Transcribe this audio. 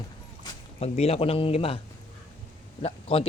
Pagbilang ko ng lima. Konti.